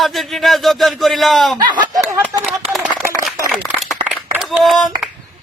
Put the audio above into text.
আর্জেন্টিনায় যোগদান করিলাম। হাততালি, হাততালি, হাততালি, হাততালি, হাততালি। এবং